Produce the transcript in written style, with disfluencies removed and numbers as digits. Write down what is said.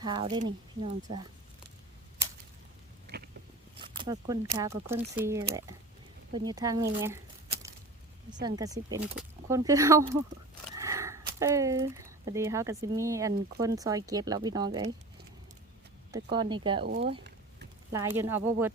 ขาวได้นี่พี่น้องจ้ะ ก็คนขาวกับคนสีแหละ เพิ่นอยู่ทางนี้เนี่ย สั่นก็สิเป็นคนคือเฮา เออพอดีเฮาก็สิมีอันคนซอยเก็บแล้วพี่น้องเอ้ย แต่ก่อนนี่ก็โอ้ย หลายจนเอาบ่เบิด